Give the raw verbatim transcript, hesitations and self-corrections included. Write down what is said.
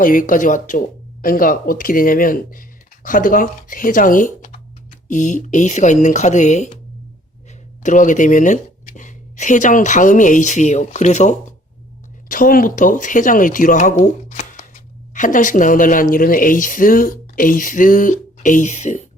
여기까지 왔죠. 그러니까 어떻게 되냐면 카드가 세 장이 이 에이스가 있는 카드에 들어가게 되면은 세 장 다음이 에이스예요. 그래서 처음부터 세 장을 뒤로 하고 한 장씩 나눠달라는 이유는 에이스, 에이스, 에이스.